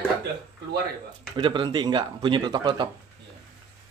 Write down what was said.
Udah keluar ya, Pak? Udah berhenti, enggak bunyi peletok-peletok. Iya.